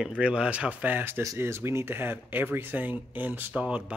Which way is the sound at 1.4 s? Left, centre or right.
Right.